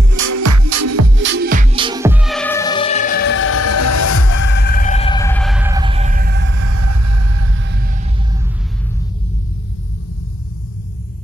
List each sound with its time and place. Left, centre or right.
0.2 s music: right; by 4.5 s left
4.5 s music: left; by 6.6 s right
6.6 s music: right